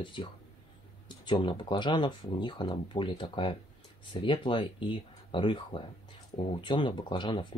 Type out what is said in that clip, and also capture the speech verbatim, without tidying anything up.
Этих темных баклажанов, у них она более такая светлая и рыхлая. У темных баклажанов.